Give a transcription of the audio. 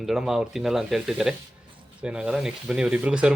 ದೊಡ್ಡಮ್ಮ ಅವ್ರು ತಿನ್ನಲ್ಲ ಅಂತ ಹೇಳ್ತಿದ್ದಾರೆ. ಸೊ ಏನಾಗಲ್ಲ. ನೆಕ್ಸ್ಟ್ ಬನ್ನಿ, ಇವರಿಬ್ರಿಗೂ ಸರ್ವ್.